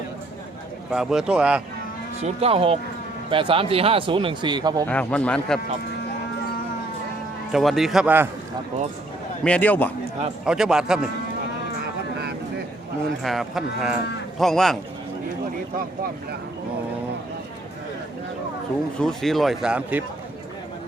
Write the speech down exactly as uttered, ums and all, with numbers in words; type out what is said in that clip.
ฝากเบอร์โทรอา ศูนย์เก้าหกแปดสามสี่ห้าศูนย์หนึ่งสี่ครับผม อ้าวมันมันครับ ครับ สวัสดีครับอา ครับผม เมียเดียวบ่ ครับ เอาเจ้าบาทครับนี่หมื่นห้าพันห้าท้องว่าง ดีบ่ดีท้องป้อมแล้ว อ๋อสูงสูสีร้อยสามสิบ